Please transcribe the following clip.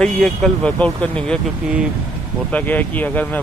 ये कल वर्कआउट करने गया, क्योंकि होता क्या है कि अगर मैं